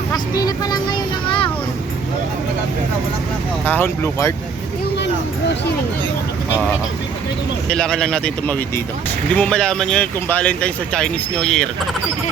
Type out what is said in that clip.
Last day na pala ngayon ng ahon. Ahon Blue Card. Yung ano, grocery. Ah. Kailangan lang natin tumawid dito. Hindi mo malaman ngayon kung Valentine's o Chinese New Year.